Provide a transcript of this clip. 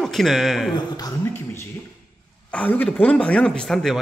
막히네. 왜 약간 다른 느낌이지? 아, 여기도 보는 방향은 비슷한데요.